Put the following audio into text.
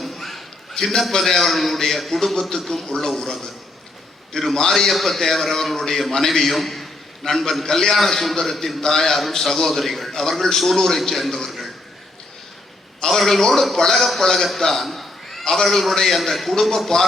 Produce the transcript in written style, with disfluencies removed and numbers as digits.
சின்னப்ப தேவர்களுடைய குடும்பத்துக்கும் உள்ள உறவு. திரு மாரியப்ப தேவர் அவர்களுடைய மனைவியும் நண்பன் கல்யாண சுந்தரத்தின் தாயாரும் சகோதரிகள். அவர்கள் சூலூரை சேர்ந்தவர்கள். அவர்களோடு பழக பழகத்தான் அவர்களுடைய அந்த குடும்ப.